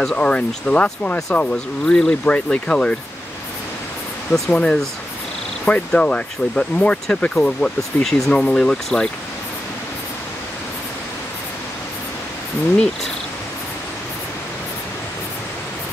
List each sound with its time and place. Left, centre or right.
0.0 s speech: left
1.9 s speech: centre
2.2 s speech: left
4.3 s speech: left
8.0 s speech: centre
8.3 s speech: centre